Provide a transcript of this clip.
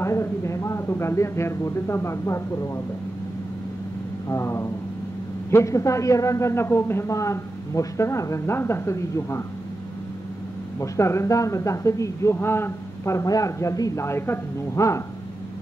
تی مہمان تو گلین دھیر بوڈتا بگبہت کو روان دا۔ ہچ کسا اے رنگ نکو مہمان، مشتگان رندان 10 صدی جوہان۔ مشتگان رندان 10 صدی جوہان، پر میار جلدی لائقت نوحان۔